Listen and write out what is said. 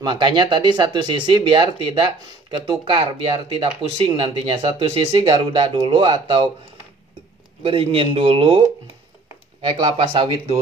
Makanya tadi satu sisi biar tidak ketukar, biar tidak pusing nantinya. Satu sisi Garuda dulu atau beringin dulu, kelapa sawit dulu.